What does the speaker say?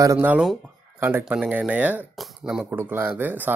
இருந்தாலும் காண்டாக்ட் பண்ணுங்கள் என்னைய, நம்ம கொடுக்கலாம். அது.